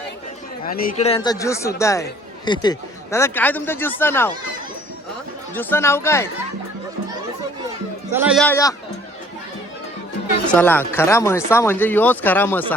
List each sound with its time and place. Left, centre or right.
0.6 s speech: left; by 4.3 s centre
5.5 s speech: centre
8.1 s speech: centre
10.5 s speech: centre